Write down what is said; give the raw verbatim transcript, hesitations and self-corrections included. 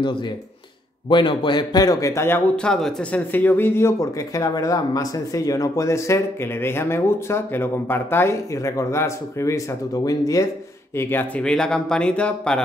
Windows diez. Bueno, pues espero que te haya gustado este sencillo vídeo, porque es que la verdad más sencillo no puede ser. Que le deis a me gusta, que lo compartáis y recordad suscribirse a TutoWin diez y que activéis la campanita para